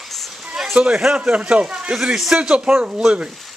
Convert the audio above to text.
Yes. So they have to have a telephone. It's an essential part of living.